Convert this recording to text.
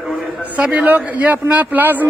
सभी लोग ये अपना प्लाज्मा।